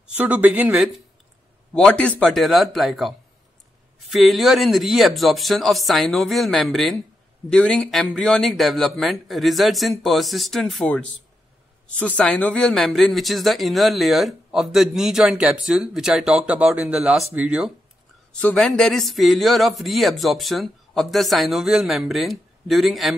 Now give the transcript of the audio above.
So to begin with, what is patellar plica? Failure in reabsorption of synovial membrane during embryonic development results in persistent folds. So synovial membrane, which is the inner layer of the knee joint capsule, which I talked about in the last video. So when there is failure of reabsorption of the synovial membrane during